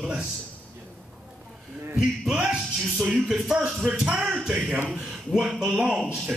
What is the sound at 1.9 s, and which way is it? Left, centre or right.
Speech, centre.